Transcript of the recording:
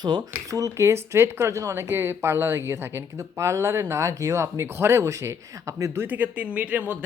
So চুলকে straight করার জন্য অনেকে পার্লারে গিয়ে থাকেন, কিন্তু পার্লারে না গিয়েও আপনি ঘরে বসে আপনি 2 থেকে 3 মিনিটের মধ্যে।